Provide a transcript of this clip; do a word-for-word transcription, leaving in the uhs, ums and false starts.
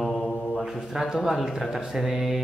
Al sustrato, al tratarse de